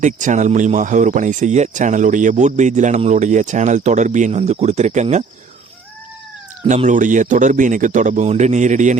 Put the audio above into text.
Tech channel மூலியமாக விற்பனை செய்ய சேனலுடைய போர்ட் பேஜில் நம்மளுடைய சேனல் தொடர்பு எண் வந்து கொடுத்துருக்கேங்க. நம்மளுடைய தொடர்பு எண்ணுக்கு தொடர்பு கொண்டு நேரடியாக.